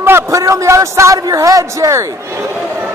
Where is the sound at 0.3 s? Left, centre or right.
Right.